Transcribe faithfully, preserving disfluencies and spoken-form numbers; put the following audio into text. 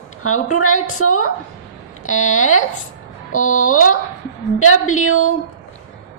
How to write sow? S O W.